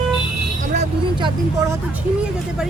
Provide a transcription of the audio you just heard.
আমরা দুদিন 4 দিন পর হয়তো ছিনিয়ে যেতে পারি।